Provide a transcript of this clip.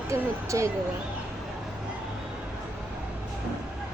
হচ্ছে এগুলো।